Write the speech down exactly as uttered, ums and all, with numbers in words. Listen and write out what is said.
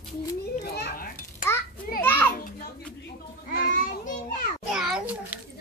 Ah, nee. Uh, niet wel. Ja.